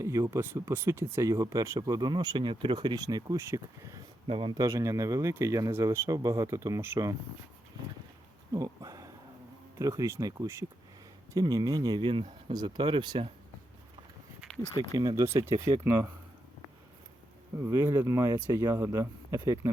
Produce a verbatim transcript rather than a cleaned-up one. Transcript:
Його, по, су- по суті, це його перше плодоношення, трьохрічний кущик, навантаження невелике, я не залишав багато, тому що, ну, трьохрічний кущик. Тим не менее, він затарився і з такими досить ефектно вигляд має ця ягода, ефектним.